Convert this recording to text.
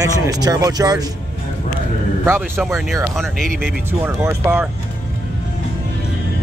Engine is turbocharged, probably somewhere near 180, maybe 200 horsepower.